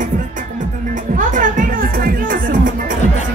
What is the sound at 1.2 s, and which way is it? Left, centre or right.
Music, right.